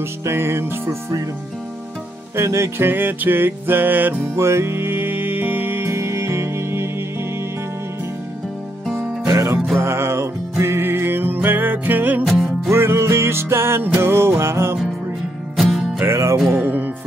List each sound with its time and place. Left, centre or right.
0.2 s music: right
2.3 s music: right
2.9 s music: right
4.4 s music: right
9.2 s music: right
9.8 s music: right
12.6 s music: right
15.5 s music: centre
16.1 s music: right
16.6 s music: right